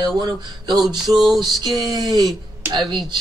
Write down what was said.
Yo, Drewski. I be.